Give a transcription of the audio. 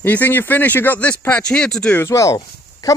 You think you're finished? You've got this patch here to do as well. Come.